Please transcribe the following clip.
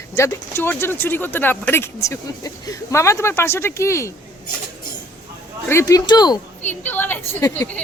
যাতে চোর যেন চুরি করতে না পারে কিছু। মামা, তোমার পাশেটা কি? ওটা কি পিন্টু? পিন্টু বানাইছে।